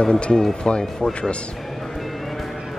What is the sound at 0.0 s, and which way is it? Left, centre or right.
Speech, left.